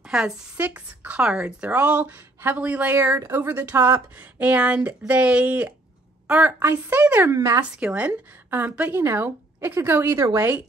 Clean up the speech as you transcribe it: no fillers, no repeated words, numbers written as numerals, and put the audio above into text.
Has 6 cards. They're all heavily layered over the top, and they are, I say they're masculine, but you know, it could go either way.